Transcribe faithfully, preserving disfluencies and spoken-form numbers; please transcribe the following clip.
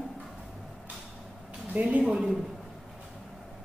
Daily volume.